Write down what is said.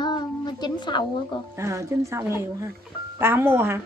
Nó chín sâu quá cô. Ờ, chín sâu nhiều ha. Ba không mua hả?